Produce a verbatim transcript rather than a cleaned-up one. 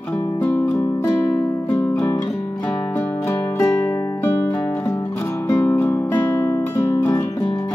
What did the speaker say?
(no speech)